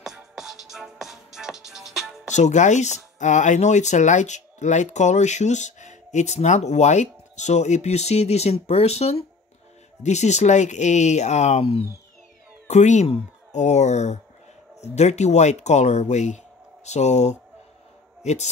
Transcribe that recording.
So guys, I know it's a light color shoes. It's not white. So if you see this in person, this is like a cream or dirty white colorway. So it's